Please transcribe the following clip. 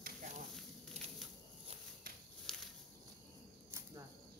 Cao à? Nè.